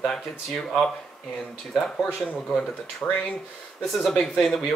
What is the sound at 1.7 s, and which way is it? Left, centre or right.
Speech, centre.